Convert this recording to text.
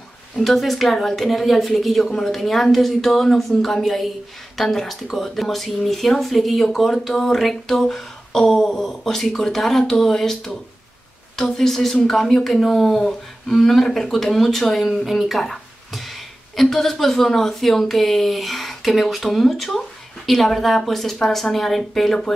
Entonces, claro, al tener ya el flequillo como lo tenía antes y todo, no fue un cambio ahí tan drástico. Como si me hiciera un flequillo corto, recto o si cortara todo esto. Entonces es un cambio que no me repercute mucho en mi cara. Entonces pues fue una opción que me gustó mucho y la verdad pues es para sanear el pelo.